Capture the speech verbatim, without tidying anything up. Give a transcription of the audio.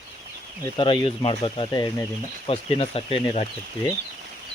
ಈ ಥರ ಯೂಸ್ ಮಾಡಬೇಕಾಗುತ್ತೆ. ಎರಡನೇ ದಿನ, ಫಸ್ಟ್ ದಿನ ಸಕ್ಕರೆ ನೀರು ಹಾಕಿರ್ತೀವಿ.